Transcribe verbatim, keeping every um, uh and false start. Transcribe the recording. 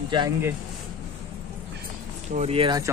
जाएंगे। और ये रहा।